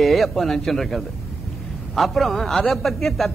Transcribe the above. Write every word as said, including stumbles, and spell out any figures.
அப்போ நினைச்சுட்டு இருக்கிறது. அப்புறம் அதை பத்தி.